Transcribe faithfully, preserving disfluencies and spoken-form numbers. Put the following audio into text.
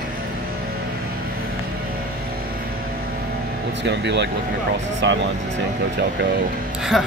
What's it gonna be like looking across the sidelines and seeing Coach Elko?